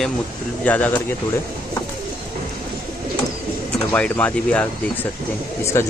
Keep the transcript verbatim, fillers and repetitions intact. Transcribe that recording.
मुख्तलिफ ज़्यादा करके थोड़े। ये वाइट मादी भी आप देख सकते हैं। इसका।